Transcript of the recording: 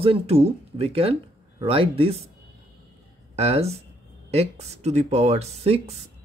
1002, we can write this as x to the power 6.